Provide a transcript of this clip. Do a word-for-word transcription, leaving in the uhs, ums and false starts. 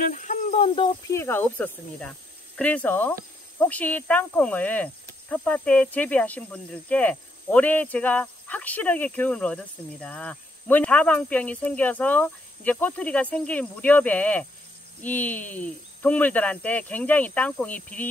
한 번도 피해가 없었습니다. 그래서 혹시 땅콩을 텃밭에 재배하신 분들께 올해 제가 확실하게 교훈을 얻었습니다. 뭐 자방병이 생겨서 이제 꼬투리가 생길 무렵에 이 동물들한테 굉장히 땅콩이 비리